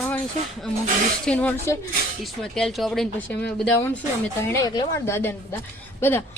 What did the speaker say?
વણવાની છે, અમુક ડીશથી વણશે. ડીશમાં તેલ ચોપડીને પછી અમે બધા વણશું. અમે ત્રણે, એટલે મારા દાદાને બધા બધા.